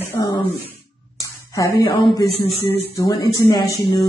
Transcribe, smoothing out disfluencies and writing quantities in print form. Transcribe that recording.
Having your own businesses, doing international.